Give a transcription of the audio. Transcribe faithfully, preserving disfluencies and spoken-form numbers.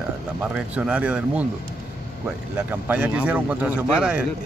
La más reaccionaria del mundo. La campaña que hicieron contra Xiomara.